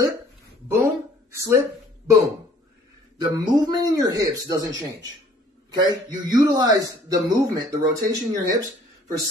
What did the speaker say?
Slip, boom, slip, boom. The movement in your hips doesn't change, okay? You utilize the movement, the rotation in your hips for